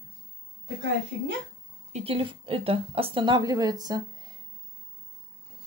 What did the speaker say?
Такая фигня. И это останавливается.